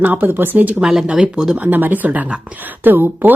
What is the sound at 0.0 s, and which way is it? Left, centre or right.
Speech, right.